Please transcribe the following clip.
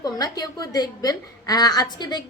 না, কেউ কেউ দেখবেন আজকে দেখবেন।